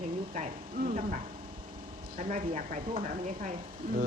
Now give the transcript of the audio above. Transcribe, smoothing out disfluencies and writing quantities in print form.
แห่งอยู่ไกล สำบาย คันว่าสิอยากไปโทรหาแม่ยายไข่